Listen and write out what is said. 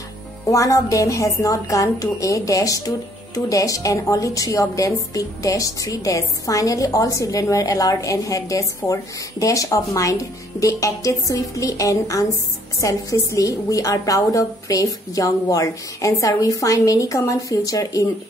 One of them has not gone to a dash 2 2 dash and only three of them speak dash 3 dash. Finally, all children were alert and had dash 4 dash of mind. They acted swiftly and unselfishly. We are proud of brave young world. Answer: we find many common features in